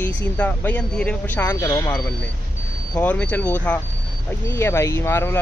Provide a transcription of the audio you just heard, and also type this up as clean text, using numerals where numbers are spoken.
यही सीन था भाई, अंधेरे में परेशान करो मार्वल ने। थॉर में चल वो था, और यही है भाई मार्वल।